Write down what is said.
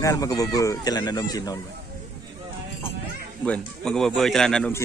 Ngal makabâbâ celana Om Sinon. Bân, makabâbâ celana Om Sinon.